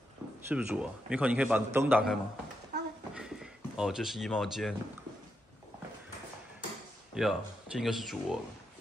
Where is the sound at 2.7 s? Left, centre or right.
Right.